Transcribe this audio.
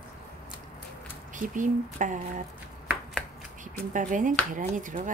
비빔밥에는 계란이 들어가.